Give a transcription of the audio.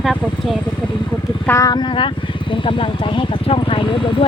คะกดแชร์กดกระดิ่งกดติดตามนะคะ เป็นกำลังใจให้กับช่องไทยเลิฟเราด้วย